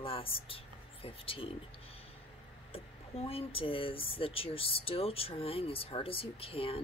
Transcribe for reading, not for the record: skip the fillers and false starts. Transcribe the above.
Last 15. The point is that you're still trying as hard as you can.